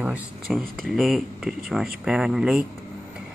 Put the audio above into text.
Was change the lake to the transparent lake.